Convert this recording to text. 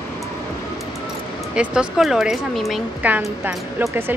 Estos colores a mí me encantan. Lo que es el